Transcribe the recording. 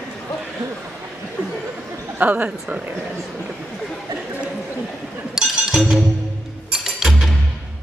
Oh, that's hilarious. Look at